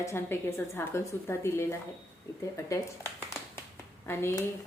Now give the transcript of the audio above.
छानपैकी असं झाकणसुद्धा दिलेलं आहे इथे अटॅच. आणि